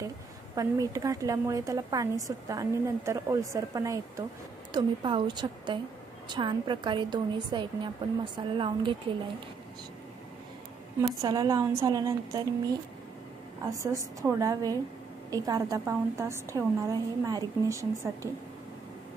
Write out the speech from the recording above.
पण मीठ घातल्यामुळे त्याला पाणी सुटतं आणि नंतर ओलसरपणा येतो. तुम्ही पाहू शकताय छान प्रकारे दोन्ही साईडने आपण मसाला लावून घेतलेला आहे. मसाला लावून झाल्यानंतर मी असंच थोडा वेळ एक अर्धा पाऊण तास ठेवणार आहे मॅरिनेशनसाठी.